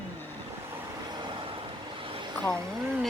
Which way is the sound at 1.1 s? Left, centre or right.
Centre.